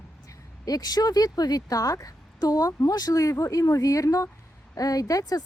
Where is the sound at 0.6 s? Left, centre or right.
Left.